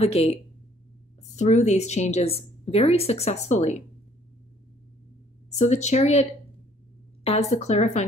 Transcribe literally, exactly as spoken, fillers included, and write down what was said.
Navigate through these changes very successfully. So the Chariot, as the clarifying